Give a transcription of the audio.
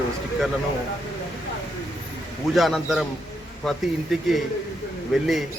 స్టిక్కర్లను పూజ అనంతరం ప్రతి ఇంటికి వెళ్ళి.